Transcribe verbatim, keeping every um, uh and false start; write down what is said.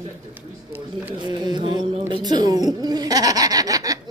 They just came home no The tune.